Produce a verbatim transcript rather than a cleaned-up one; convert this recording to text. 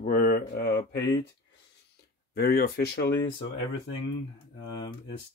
Were uh, paid very officially, so everything um, is.